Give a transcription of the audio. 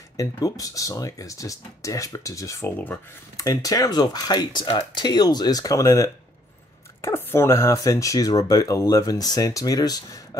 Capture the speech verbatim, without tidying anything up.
And oops, Sonic is just desperate to just fall over. In terms of height, uh, Tails is coming in at kind of four and a half inches or about eleven centimeters.